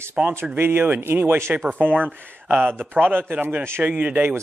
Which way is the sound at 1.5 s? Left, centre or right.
Right.